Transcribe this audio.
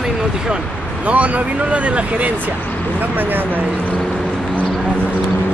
Y nos dijeron, no, no vino la de la gerencia. Vengan mañana.